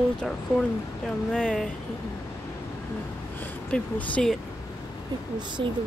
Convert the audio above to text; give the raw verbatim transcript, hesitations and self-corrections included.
Start recording down there. You know, people see it. People see the.